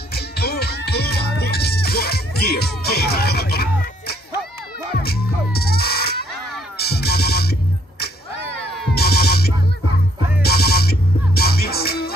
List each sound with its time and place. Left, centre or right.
0.1 s music: left
5.0 s music: left
8.9 s music: left